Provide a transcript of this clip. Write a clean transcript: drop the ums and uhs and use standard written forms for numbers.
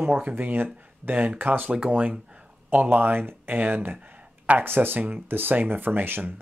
More convenient than constantly going online and accessing the same information.